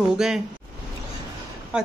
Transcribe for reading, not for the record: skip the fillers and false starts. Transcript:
हो गए।